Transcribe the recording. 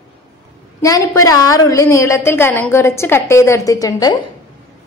ഞാനിപ്പോൾ ഒരു 6 ഉള്ളി നീളത്തിൽ കനം കുറച്ച് കട്ട് ചെയ്തെടുത്തിട്ടുണ്ട്.